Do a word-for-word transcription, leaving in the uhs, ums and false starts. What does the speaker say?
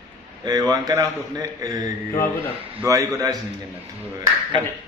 Waan kanaaf dhufne. Du'aa godhaa. Du'aayii godhaa isin jenna. Kana.